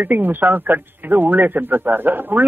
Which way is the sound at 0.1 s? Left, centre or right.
Right.